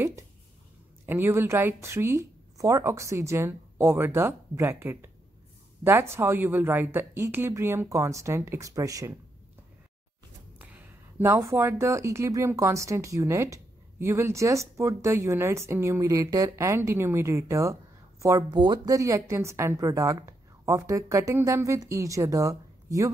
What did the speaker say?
And you will write 3 for oxygen over the bracket. That's how you will write the equilibrium constant expression. Now for the equilibrium constant unit, you will just put the units in numerator and denominator for both the reactants and product. After cutting them with each other, you